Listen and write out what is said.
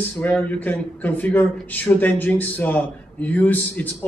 Where you can configure should Nginx use its